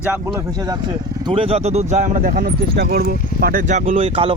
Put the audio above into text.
জাকগুলো ভেসে যাচ্ছে, দূরে যত দূর যায় আমরা দেখানোর চেষ্টা করব। পাটের জাকগুলো এই কালো।